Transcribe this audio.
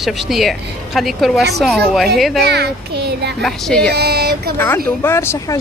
شوف شنيا، خلي كرواسون هو هذا محشية، عنده برشا حاجات.